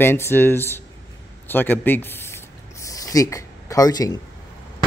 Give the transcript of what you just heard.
Fences. It's like a big, thick coating.